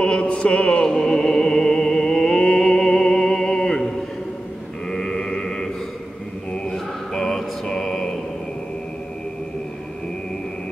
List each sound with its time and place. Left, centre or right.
0.0 s music: left
0.8 s music: centre
4.9 s chant: centre
6.5 s mantra: centre
7.2 s mantra: centre